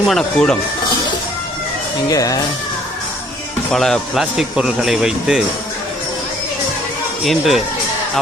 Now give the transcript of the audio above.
திருமணக்கூடம். இங்கே பல பிளாஸ்டிக் பொருள்களை வைத்து இன்று.